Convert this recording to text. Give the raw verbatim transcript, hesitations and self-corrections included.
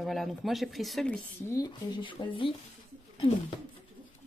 Voilà, donc moi j'ai pris celui-ci et j'ai choisi.